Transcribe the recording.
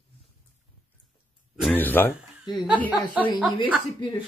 Не знаю. Ты не своей невесте.